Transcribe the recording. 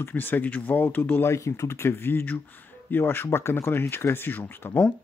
Que me segue de volta, eu dou like em tudo que é vídeo e eu acho bacana quando a gente cresce junto, tá bom?